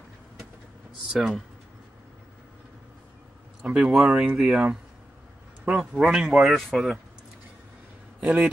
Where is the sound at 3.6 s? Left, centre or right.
Centre.